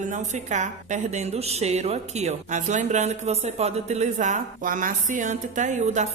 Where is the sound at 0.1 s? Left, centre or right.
Right.